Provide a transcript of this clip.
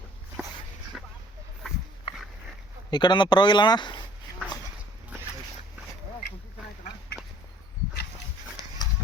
ಈ ಕಡೆಯಿಂದ ಪರವಾಗಿಲ್ಲ ಅಣ್ಣ.